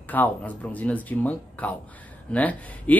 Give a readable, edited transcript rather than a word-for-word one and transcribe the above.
Mancal, nas bronzinas de Mancal, né? E